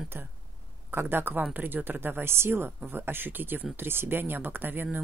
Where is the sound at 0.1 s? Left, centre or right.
Right.